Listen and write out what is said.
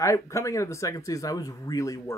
Coming into the second season, I was really worried.